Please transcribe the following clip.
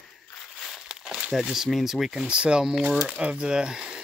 That just means we can sell more of the